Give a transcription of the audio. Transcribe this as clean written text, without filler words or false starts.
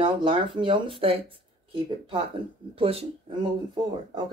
Learn from your mistakes. Keep it popping, pushing, and moving forward. Okay.